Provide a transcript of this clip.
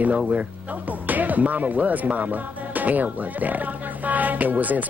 You know, where mama was mama and was daddy and was in.